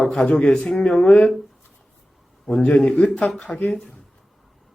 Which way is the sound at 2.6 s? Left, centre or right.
Left.